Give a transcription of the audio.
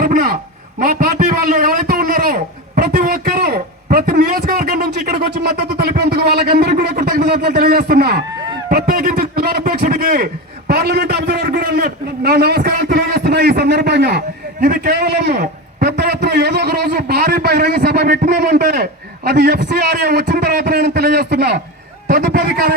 తరపున మా పార్టీ వాళ్ళు ఎవరైతే ఉన్నారో ప్రతి ఒక్కరూ ప్రతి నియోజకవర్గం నుంచి ఇక్కడికి వచ్చి మద్దతు తెలిపినందుకు వాళ్ళకందరికీ కూడా కృతజ్ఞతలు తెలియజేస్తున్నా. ప్రత్యేకించి జిల్లా అధ్యక్షుడికి, పార్లమెంట్ అబ్జర్వర్ కూడా నా నమస్కారాలు తెలియజేస్తున్నా ఈ సందర్భంగా. ఇది కేవలము పెద్ద ఎత్తున ఏదో ఒక రోజు భారీ బహిరంగ సభ పెట్టినామంటే అది FCRA వచ్చిన తర్వాత నేను తెలియజేస్తున్నా. తదుపరి.